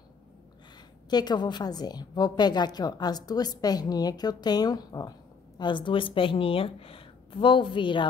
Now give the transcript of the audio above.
O que que eu vou fazer? Vou pegar aqui, ó, as duas perninhas que eu tenho, ó, as duas perninhas, vou virar.